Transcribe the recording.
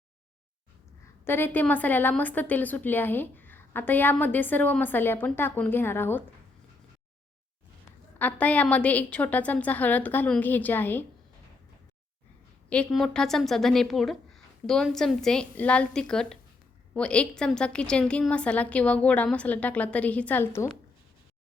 तर येथे मसाल्याला मस्त तेल सुटले आहे. आता यामध्ये सर्व मसाले आपण टाकून घेणार आहोत. आता यामध्ये एक छोटा चमचा हळद घालून घ्यायची आहे, एक मोठा चमचा धनेपूड, 2 चमचे लाल तिखट व 1 चमचा किचन किंग मसाला किंवा गोडा मसाला टाकला तरीही चालतो.